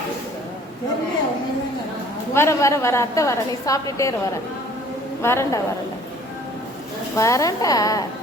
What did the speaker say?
வர வர வர அத்தை வர, நீ சாப்பிட்டுட்டே இரு. வரேன் வரேன்டா வரேன்டா வரேன்டா.